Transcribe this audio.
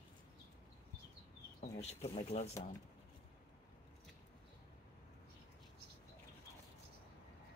Oh, I should put my gloves on.